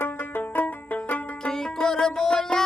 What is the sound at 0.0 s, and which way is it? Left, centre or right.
Music, left.